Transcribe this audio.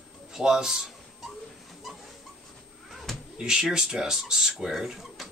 plus the shear stress squared.